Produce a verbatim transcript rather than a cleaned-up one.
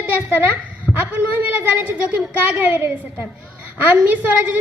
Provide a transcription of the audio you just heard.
असताना आपण मोहिमेला जाण्याची जोखीम का घ्यावी रे सरकार? आम्ही स्वराज्याचे.